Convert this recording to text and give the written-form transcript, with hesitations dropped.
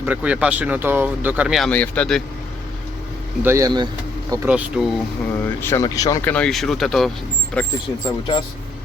Brakuje paszy, no to dokarmiamy je wtedy. Dajemy po prostu siano kiszonkę, no i śrutę to praktycznie cały czas.